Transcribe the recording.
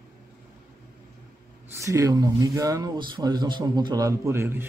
Se eu não me engano, os fãs não são controlados por eles.